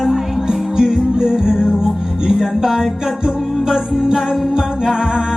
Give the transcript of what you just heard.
Giliw, iyan ba'y katumbas ng mga